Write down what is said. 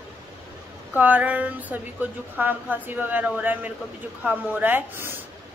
कारण सभी को जुकाम खांसी वगैरह हो रहा है, मेरे को भी जुकाम हो रहा है।